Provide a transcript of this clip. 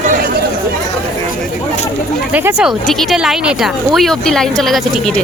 দেখেছো টিকিটের লাইন, এটা ওই অবধি লাইন চলে গেছে টিকিটে।